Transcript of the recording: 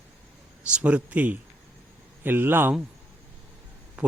ஸ்மிருதி எல்லாம்.